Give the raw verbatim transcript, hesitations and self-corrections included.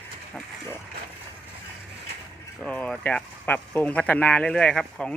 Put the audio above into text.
ครับก็ ก็จะปรับปรุงพัฒนาเรื่อยๆครับของ